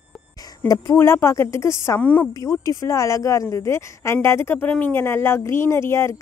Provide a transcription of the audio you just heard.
இந்த பூலாம் பார்க்குறதுக்கு செம்ம பியூட்டிஃபுல்லாக அழகாக இருந்தது. அண்ட் அதுக்கப்புறம் இங்கே நல்லா க்ரீனரியாக இருக்குது.